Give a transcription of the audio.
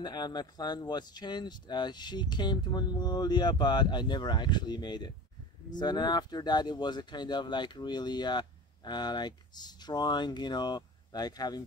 And my plan was changed. She came to Mongolia, but I never actually made it. So then after that, it was a kind of like really like strong, like having.